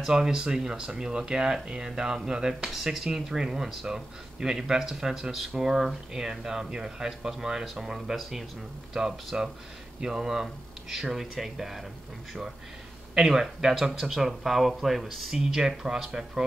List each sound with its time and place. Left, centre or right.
0.0 s speech: centre
13.3 s speech: centre
15.3 s speech: centre